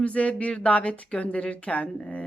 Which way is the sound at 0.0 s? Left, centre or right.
Left.